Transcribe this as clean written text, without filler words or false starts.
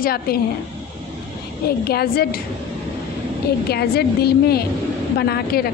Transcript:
जाते हैं। एक गैजेट दिल में बना के रख।